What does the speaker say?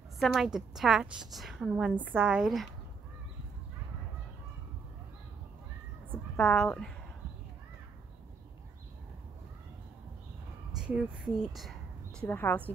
Semi-detached on one side. It's about 2 feet to the house. You